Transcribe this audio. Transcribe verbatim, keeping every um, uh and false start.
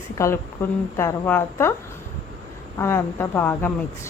కలుపుకున్న తర్వాత అదంతా బాగా మిక్స్.